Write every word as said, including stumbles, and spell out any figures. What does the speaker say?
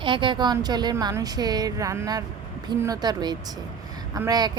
এক এক অঞ্চলের মানুষের রান্নার ভিন্নতা রয়েছে। আমরা এক।